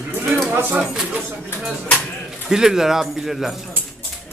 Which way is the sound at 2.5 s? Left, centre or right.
Centre.